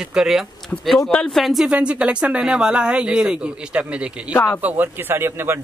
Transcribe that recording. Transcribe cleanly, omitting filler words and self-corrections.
कर रहे हैं total fancy fancy collection रहने वाला है। ये देखिए इस टाइप में देखिए, इस टाइप का वर्क की साड़ी अपने पास।